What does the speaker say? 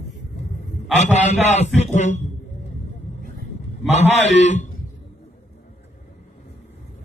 Ataandaa siku mahali.